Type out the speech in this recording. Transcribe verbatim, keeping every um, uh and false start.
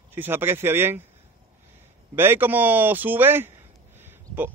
Si se aprecia bien. ¿Veis cómo sube?